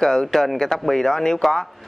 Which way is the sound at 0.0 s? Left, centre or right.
Centre.